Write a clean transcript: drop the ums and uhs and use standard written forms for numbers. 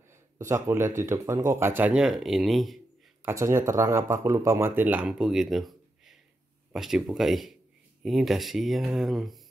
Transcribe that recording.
Terus aku lihat di depan kok kacanya ini, kacanya terang, apa aku lupa matiin lampu gitu. Pas dibuka, ih, ini udah siang.